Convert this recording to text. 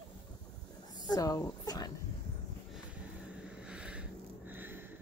So fun.